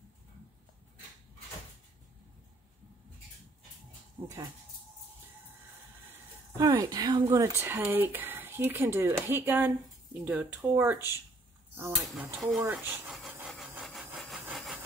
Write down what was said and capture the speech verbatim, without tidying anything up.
Okay. All right, now I'm gonna take, you can do a heat gun, you can do a torch. I like my torch.